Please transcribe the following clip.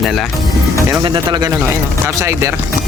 Dinala. Pero ang ganda talaga na no, ayun, oh. Half-sider.